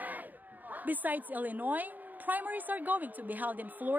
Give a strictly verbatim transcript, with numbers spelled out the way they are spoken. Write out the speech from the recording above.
Besides Illinois, primaries are going to be held in Florida.